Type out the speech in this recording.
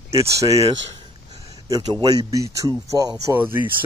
It says, if the way be too far for thee,